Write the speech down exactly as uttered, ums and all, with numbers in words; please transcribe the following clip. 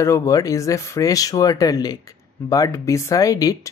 Sarovar is a freshwater lake, but beside it.